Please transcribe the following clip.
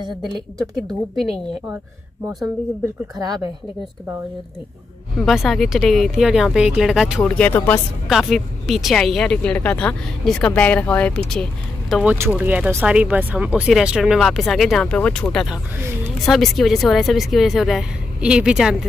जैसे दिल्ली, जबकि धूप भी नहीं है और मौसम भी बिल्कुल ख़राब है, लेकिन उसके बावजूद भी। बस आगे चले गई थी और यहाँ पे एक लड़का छोड़ गया, तो बस काफ़ी पीछे आई है और एक लड़का था जिसका बैग रखा हुआ है पीछे, तो वो छूट गया। तो सारी बस हम उसी रेस्टोरेंट में वापस आ गए जहाँ पे वो छूटा था। सब इसकी वजह से हो रहा है, सब इसकी वजह से हो रहा है, ये भी जानते।